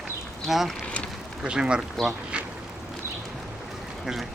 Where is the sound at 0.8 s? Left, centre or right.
Centre.